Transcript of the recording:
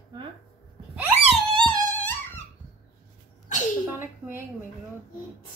হ্যাঁ, অনেক মেঘ মেঘ রোদ।